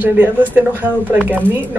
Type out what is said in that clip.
Realidad no esté enojado para que a mí no.